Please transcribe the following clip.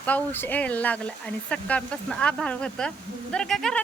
पाऊस यायला लागला आणि सकाळपासून आभाळ होतं. दुर्गा घरात.